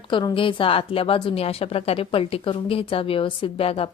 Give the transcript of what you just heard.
करून घ्यायचा. आतल्या बाजूने अशा प्रकारे पलटी करून घ्यायचा. व्यवस्थित बॅग.